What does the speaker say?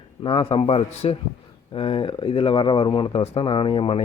நான் சம்பாரித்து இதில் வர்ற வருமானத்தை வச்சு தான் நானும் என் மனைவி.